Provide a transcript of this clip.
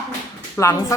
หลัง